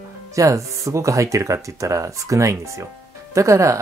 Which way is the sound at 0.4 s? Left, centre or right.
Right.